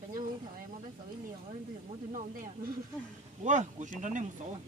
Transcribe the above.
Cov nyob Hmoob thaum muab peb xauv ib lias, twb muab tus noj ntej. Ua, kuv tsis nrog nej mus xauv.